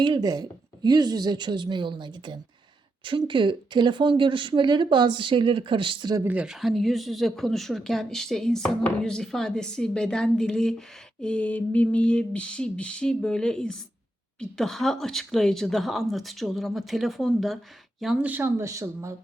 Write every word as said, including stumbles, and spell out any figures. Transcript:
Değil de yüz yüze çözme yoluna gidin. Çünkü telefon görüşmeleri bazı şeyleri karıştırabilir. Hani yüz yüze konuşurken işte insanın yüz ifadesi, beden dili, e, mimiği bir şey bir şey böyle bir daha açıklayıcı, daha anlatıcı olur. Ama telefonda yanlış anlaşılma,